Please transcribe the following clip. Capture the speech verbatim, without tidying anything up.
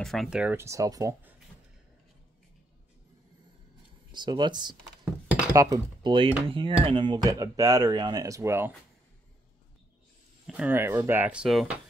The front there, which is helpful. So let's pop a blade in here, and then we'll get a battery on it as well. All right, we're back. So